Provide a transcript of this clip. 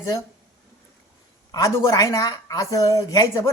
अगोदर आहे ना असं घ्यायचं बरं.